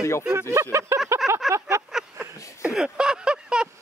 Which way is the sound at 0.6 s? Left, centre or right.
Right.